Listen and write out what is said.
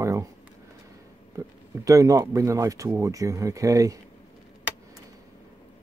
But do not bring the knife towards you, okay?